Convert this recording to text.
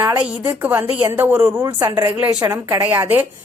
அதனால இதுக்கு வந்து எந்த ஒரு ரூல்ஸ் அண்ட் ரெகுலேஷனும் கிடையாது.